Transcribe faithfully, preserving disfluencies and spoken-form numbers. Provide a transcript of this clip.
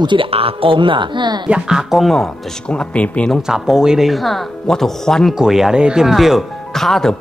这个阿公啦，遐阿公哦，就是讲啊，平平拢查埔的咧，我就翻过啊咧，对毋对？跤就。